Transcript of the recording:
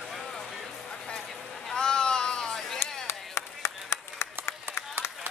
Okay. Oh, yeah.